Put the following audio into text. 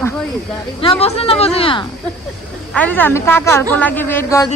यहाँ बस्नु न बोजू यहाँ। अहिले चाहिँ हामी काकाहरूको लागि वेट गर्दै।